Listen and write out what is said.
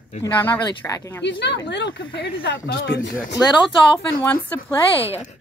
You know, I'm not really tracking. I'm just reading. He's not little compared to that boat. I'm just being a dick. Little dolphin wants to play.